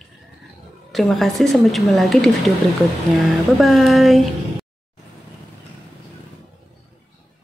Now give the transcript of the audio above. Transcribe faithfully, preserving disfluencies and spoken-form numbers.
Terima kasih, sampai jumpa lagi di video berikutnya. Bye-bye.